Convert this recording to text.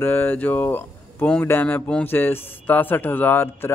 जो पोंग डैम है, पोंग से 67,000।